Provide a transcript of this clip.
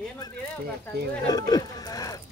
Sí,